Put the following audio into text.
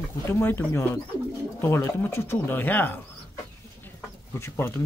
Kuv twb muaj ib tug me nyuam tuag lawm twb muab tsuj tsuj ntawd thiab. Kuv tsis pom tus.